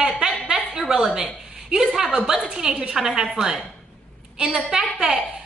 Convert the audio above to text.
That's irrelevant. You just have a bunch of teenagers trying to have fun. And the fact that